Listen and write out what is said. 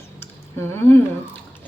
อืม